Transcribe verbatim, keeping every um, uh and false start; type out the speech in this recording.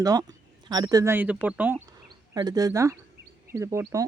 அடுத்தது தான் இது போட்டோம். அடுத்தது தான் இது போட்டோம்.